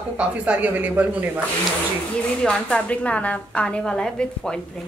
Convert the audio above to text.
आपको काफ़ी सारी अवेलेबल होने वाली है जी। ये भी रियॉन फैब्रिक में आने वाला है with foil print.